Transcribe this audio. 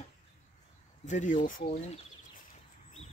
Video for you.